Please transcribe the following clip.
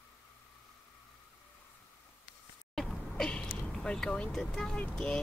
We're going to Target.